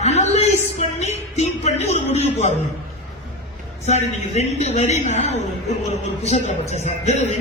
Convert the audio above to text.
Analyse பண்ணி think பண்ணி ஒரு முடிவுக்கு வரணும். சார், இன்னைக்கு 2 வரி நான் ஒரு புத்தகத்துல படிச்சேன் சார். வெறும்.